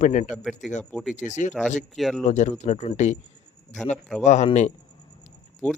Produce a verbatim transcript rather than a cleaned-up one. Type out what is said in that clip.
Independent అభ్యర్థిగా పోటీ చేసి రాజకీయాల్లో జరుగుతున్నటువంటి ధన ప్రవాహాన్ని పూర్తి.